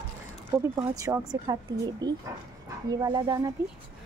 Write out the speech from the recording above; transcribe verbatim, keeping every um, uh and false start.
वो भी बहुत शौक से खाती है। ये भी, ये वाला दाना भी।